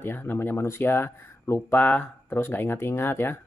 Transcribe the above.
Ya, namanya manusia lupa, terus nggak ingat-ingat ya.